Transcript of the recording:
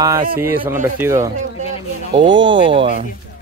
Ah, sí, son los vestidos. Oh.